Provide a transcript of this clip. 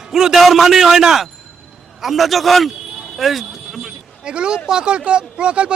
কোনো দেওয়ার মানেই হয় না। আমরা যখন এগুলো প্রকল্প।